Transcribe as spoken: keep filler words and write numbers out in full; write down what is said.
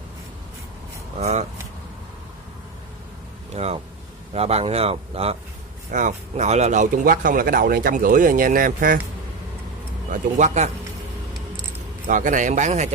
Đó. Thấy không? Ra bằng thấy không? Đó. Thấy không? Nội là đồ Trung Quốc không, là cái đầu này trăm rưỡi rồi nha anh em ha. Ở Trung Quốc á. Rồi cái này em bán hai trăm.